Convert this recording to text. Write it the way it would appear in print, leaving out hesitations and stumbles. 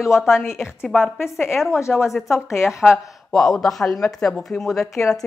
الوطني اختبار PCR وجواز التلقيح. وأوضح المكتب في مذكرة.